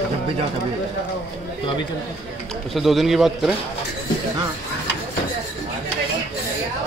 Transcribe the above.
जब भी जाओ तभी होता है। तो अभी चलते हैं। वैसे 2 दिन की बात करें। हाँ।